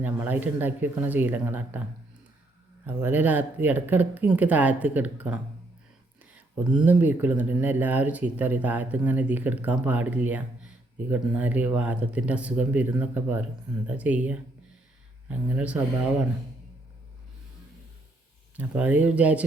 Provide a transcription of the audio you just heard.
നമ്മളായിട്ട് ഉണ്ടാക്കി വെക്കണ ശീലങ്ങളാട്ടാ. അതുപോലെ രാത്രി ഇടയ്ക്കിടയ്ക്ക് എനിക്ക് താഴത്ത് കിടക്കണം, ഒന്നും വീക്കില്ല. എന്നിട്ട് എന്നെ എല്ലാവരും ചീത്ത പറയും, താഴത്ത് ഇങ്ങനെ ഇതിൽ കിടക്കാൻ പാടില്ല, ഇതിൽ കിടന്നാൽ വാതത്തിന്റെ അസുഖം വരും എന്നൊക്കെ പറയും. എന്താ ചെയ്യുക, അങ്ങനെ ഒരു സ്വഭാവമാണ്. അപ്പോൾ അത് വിചാരിച്ചിട്ട്.